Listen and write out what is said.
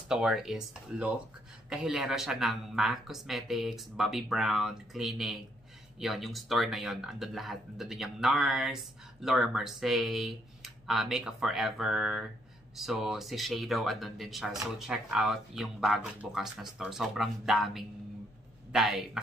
Store is Look. Kahilera siya ng MAC Cosmetics, Bobbi Brown, Clinique. Yon, yung store na yon, andun lahat. Andun din yung NARS, Laura Mercier, Makeup Forever. So, si Shadow, andun din siya. So, check out yung bagong bukas na store. Sobrang daming dye.